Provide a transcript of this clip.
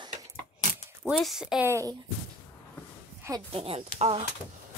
With a headband off.